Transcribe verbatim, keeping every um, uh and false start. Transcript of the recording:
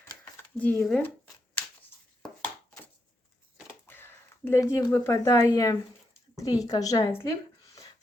Діви. Для дів випадає трійка жезлів.